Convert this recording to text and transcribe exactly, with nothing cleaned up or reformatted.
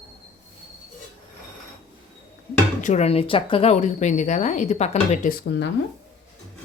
చూడండి, చక్కగా ఉడికిపోయింది కదా. ఇది పక్కన పెట్టేసుకుందాము.